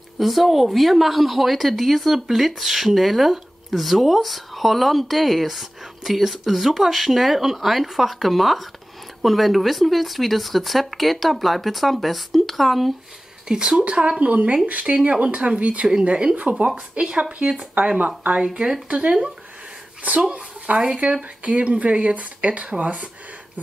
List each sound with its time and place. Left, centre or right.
0.2 s a woman's voice: centre
13.5 s speech: right
14.2 s speech: right
14.9 s speech: right
16.3 s speech: right
17.7 s speech: right
18.4 s speech: right
20.2 s speech: right
21.0 s speech: right